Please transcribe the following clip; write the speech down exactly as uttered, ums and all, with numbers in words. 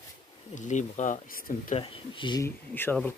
اللي بغى يستمتع يجي يشرب.